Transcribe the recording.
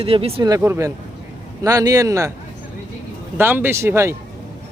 দিয়ে বিসমিল্লাহ করবেন না, নিয়েন না, দাম বেশি ভাই।